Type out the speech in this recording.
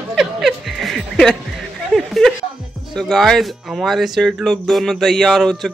So guys हमारे सेठ लोग दोनों तैयार हो चुके।